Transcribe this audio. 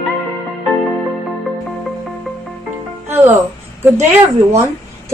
Hello, good day everyone.